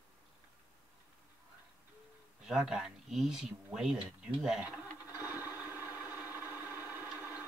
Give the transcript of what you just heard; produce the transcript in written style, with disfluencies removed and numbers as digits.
I got an easy way to do that.